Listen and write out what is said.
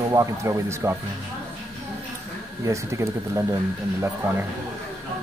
We're walking through with this coffee. You guys can take a look at the Linda in the left corner.